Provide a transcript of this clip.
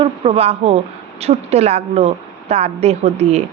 প্রবাহ ছুটতে লাগলো তার দেহ দিয়ে।